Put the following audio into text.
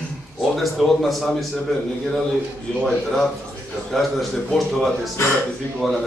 Ovde ste odmah sami sebe negirali i ovaj draft, kad kažete da ćete poštovati sve ratifikovane.